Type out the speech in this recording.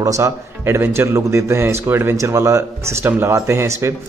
थोड़ा सा adventure look देते हैं इसको, एडवेंचर वाला सिस्टम लगाते हैं इस पर।